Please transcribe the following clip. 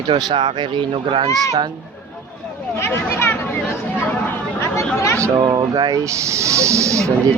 Dito sa Quirino Grandstand. So guys, nandito.